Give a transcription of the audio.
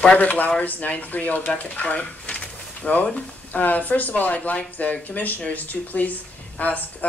Barbara Blowers, 930 Beckett Point Road. First of all, I'd like the commissioners to please ask